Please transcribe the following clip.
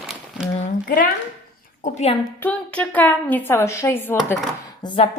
gram. Kupiłam tuńczyka, niecałe 6 zł za